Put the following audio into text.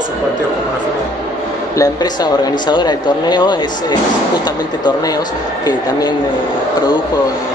Sus partidos como una final. La empresa organizadora del torneo es justamente Torneos, que también produjo